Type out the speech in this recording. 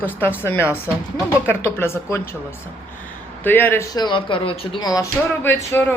Остався м'ясо. Ну, бо картопля закончилася. То я решила, короче, думала, що робити, що робити.